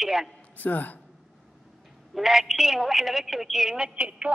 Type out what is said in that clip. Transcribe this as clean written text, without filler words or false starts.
Jiraan. Sax. Laakiin wax laga joojiyey ma jirto.